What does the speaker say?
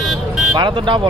ভাড়া তো ডাবল।